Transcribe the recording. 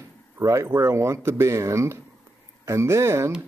right where I want the bend, and then